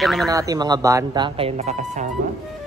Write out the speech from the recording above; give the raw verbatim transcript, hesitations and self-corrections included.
Ito naman ang ating mga banda, kaya nakakasama.